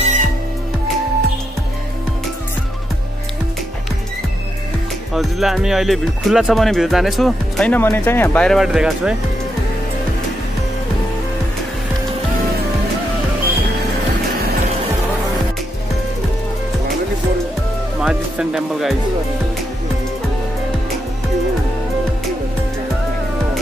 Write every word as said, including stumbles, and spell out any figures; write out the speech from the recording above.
हजुरलाई हामी अहिले खुल्ला छ भने भित्र जानेछु, छैन भने चाहिँ बाहिरबाट देखाएको छु है। Mahadeva temple guys.